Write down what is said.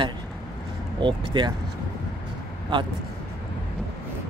Och det att.